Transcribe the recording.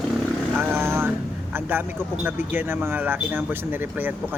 Ang dami ko pong nabigyan ng mga lucky numbers na nireplyan po.